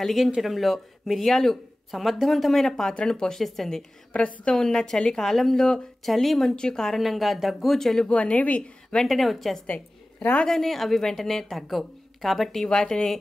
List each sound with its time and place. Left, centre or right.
0.0 s speech: centre
2.6 s a woman's voice: centre
4.1 s speech: left
4.6 s a woman's voice: centre
6.5 s speech: centre
6.8 s speech: centre
8.1 s a woman's voice: left
9.0 s a woman's voice: centre